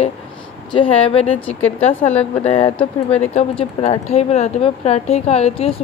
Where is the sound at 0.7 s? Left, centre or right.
Left.